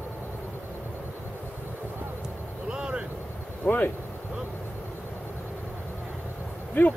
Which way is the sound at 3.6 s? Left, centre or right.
Left.